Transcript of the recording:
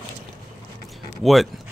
What?